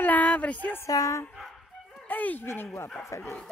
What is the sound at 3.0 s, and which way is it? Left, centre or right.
Speech, left.